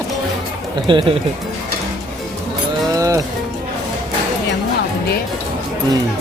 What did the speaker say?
เออ เลี้ยงงัวพุ่นเด้